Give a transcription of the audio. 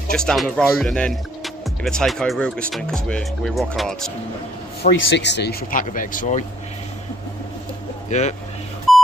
Just down the road, and then gonna take over Ilkeston because we're rock hards. 360 for a pack of eggs, right? Yeah.